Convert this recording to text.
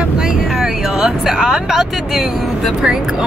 All right, y'all. So I'm about to do the prank on